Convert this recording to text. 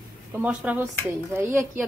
Eu mostro pra vocês. Aí aqui